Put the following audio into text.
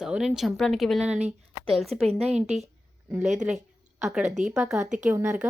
శౌర్యని చంపడానికి వెళ్ళానని తెలిసిపోయిందా ఏంటి? లేదులే, అక్కడ దీపా కార్తికే ఉన్నారుగా.